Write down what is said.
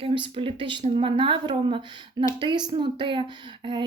Якимсь політичним маневром натиснути.